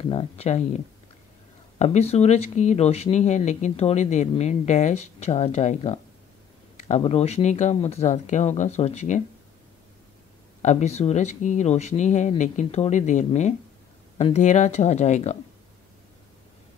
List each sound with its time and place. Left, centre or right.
0.0 s speech: left
10.6 s speech: left